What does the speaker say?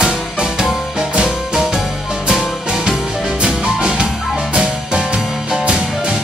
(no speech)